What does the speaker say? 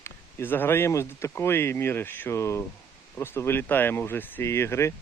І заграємось до такої міри, що просто вилітаємо вже з цієї гри.